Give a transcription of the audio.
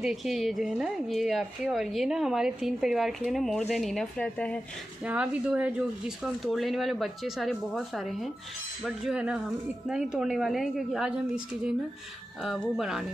देखिए ये जो है ना ये आपके, और ये ना हमारे 3 परिवार के लिए ना more than enough रहता है। यहाँ भी 2 है जो जिसको हम तोड़ लेने वाले, बच्चे सारे बहुत सारे हैं, बट जो है ना हम इतना ही तोड़ने वाले हैं क्योंकि आज हम इसकी जो है ना वो बनाने।